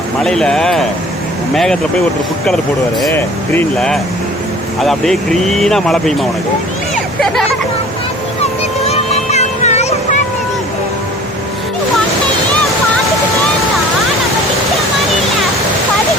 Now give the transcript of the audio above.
மலையில மேகத்தில் போய் ஒருத்தர் ஃபுட் கலர் போடுவார் க்ரீனில். அது அப்படியே க்ரீனாக மழை பெய்யுமா உனக்கு? உன்னையே பார்த்துக்கிட்டே இருந்தா நம்ம நிக்கிற மாதிரி இல்ல.